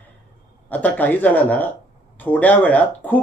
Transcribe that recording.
आता काही जणांना थोड्या वेळात खूप